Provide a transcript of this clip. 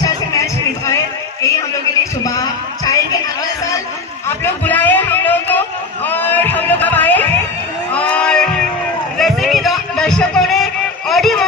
से मैच निभाए, यही हम लोग के लिए शुभ। चाहेंगे अगला साल आप लोग बुलाए हम लोगों को और हम लोग आए। और वैसे भी दर्शकों ने ऑडियो।